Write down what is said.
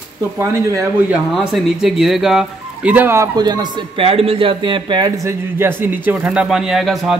तो पानी जो है वो यहाँ से नीचे गिरेगा। इधर आपको जो है ना पैड मिल जाते हैं, पैड से जैसे नीचे वो ठंडा पानी आएगा साथ।